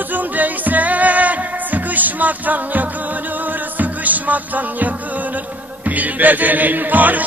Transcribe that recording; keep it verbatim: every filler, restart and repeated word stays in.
Omuzun değse sıkışmaktan yakınır, sıkışmaktan yakınır. Bir bedenin parçası.